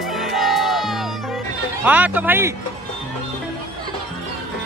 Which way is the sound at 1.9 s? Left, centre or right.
Centre.